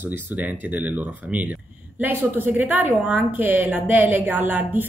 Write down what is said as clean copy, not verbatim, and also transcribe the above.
Di studenti e delle loro famiglie. Lei, sottosegretario, ha anche la delega alla